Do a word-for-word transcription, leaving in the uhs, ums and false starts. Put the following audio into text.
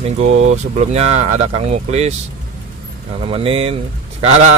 Minggu sebelumnya ada Kang Muklis yang nemenin. Sekarang.